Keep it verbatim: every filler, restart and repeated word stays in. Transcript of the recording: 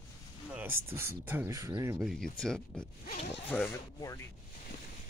Uh, still some time before anybody gets up, but it's about five in the morning.